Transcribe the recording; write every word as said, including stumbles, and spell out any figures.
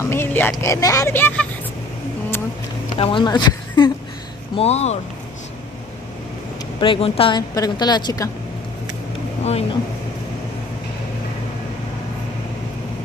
Familia, qué nervios. Estamos más. Amor. Pregunta, a ver, pregúntale a la chica. Ay, no.